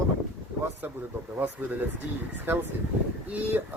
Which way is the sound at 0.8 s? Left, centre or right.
Right.